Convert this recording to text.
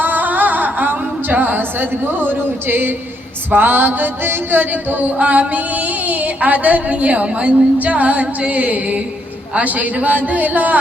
आमच्या सद्गुरूचे. स्वागत करतो आम्ही आदरणीय मंचाचे. आशीर्वाद.